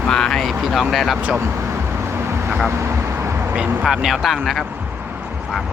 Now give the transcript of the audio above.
มาให้พี่น้องได้รับชม นะครับ เป็นภาพแนวตั้งนะครับ ฝาก